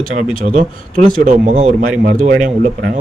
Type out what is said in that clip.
வச்சாங்க அப்படின்னு சொன்னதும் துளசியோட முகம் ஒரு மாதிரி மருது உடனே அவங்க உள்ள போறாங்க.